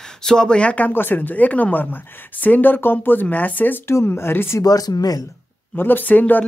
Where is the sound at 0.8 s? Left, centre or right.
Left.